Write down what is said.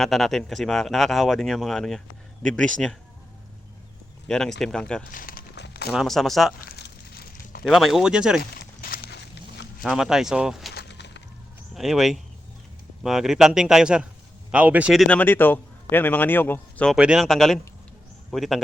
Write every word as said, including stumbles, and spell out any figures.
Ingatan natin kasi nakakahawa din yung mga ano niya, debris niya. Yan ang stem canker. Namamasa-masa. Di ba? May uod yan, sir, eh. Namamatay. So, anyway, mag-replanting tayo, sir. Ah, overshaded naman dito. Yan, may mga niyog, oh. So, pwede nang tanggalin. Pwede tanggalin.